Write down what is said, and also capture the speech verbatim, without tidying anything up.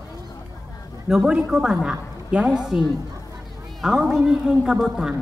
上り小花、八重新、青紅変化ボタン。